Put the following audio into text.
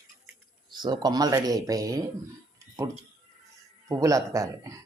So కొమ్మలు ready అయిపోయాయి. ఇప్పుడు పువ్వులు అతకాలి.